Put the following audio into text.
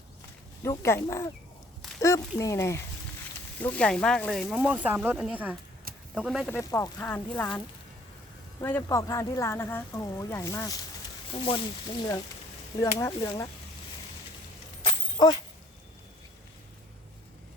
ลูกใหญ่มาก อึ๊บนี่แน่ ลูกใหญ่มากเลยมะม่วงสามรสอันนี้ค่ะเดี๋ยวคุณแม่จะไปปอกทานที่ร้าน แม่จะปอกทานที่ร้านนะคะ โอ้โหใหญ่มาก ข้างบนเหลืองเหลืองแล้วเหลืองแล้ว โอ้ย